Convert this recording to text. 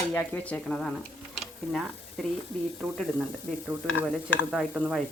Fry ആക്കി വെച്ചേക്കണതാണ്. പിന്നെ ഇത്തിരി ബീട്രൂട്ട് ഇടുന്നുണ്ട്. ബീട്രൂട്ട് ഇതുപോലെ ചെറുതായിട്ടൊന്ന്.